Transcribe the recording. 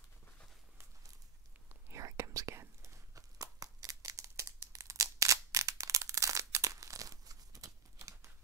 Here it comes again.